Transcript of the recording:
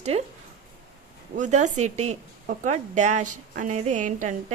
ఉదా సిటీ ఒక డాష్ అనేది ఏంటంటే.